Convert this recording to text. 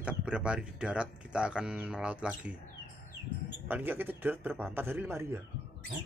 Kita beberapa hari di darat, kita akan melaut lagi. Paling nggak kita di darat berapa? 4 hari 5 hari ya?